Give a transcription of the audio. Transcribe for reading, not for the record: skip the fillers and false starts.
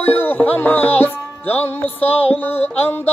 Hamas, can misoli.